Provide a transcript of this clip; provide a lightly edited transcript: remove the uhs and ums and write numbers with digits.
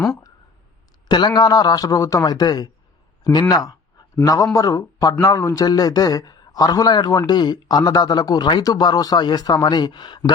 తెలంగాణ రాష్ట్ర ప్రభుత్వం అయితే నిన్న నవంబరు 14 నుంచి అయితే అర్హులైనటువంటి అన్నదాతలకు రైతు భరోసా వేస్తామని.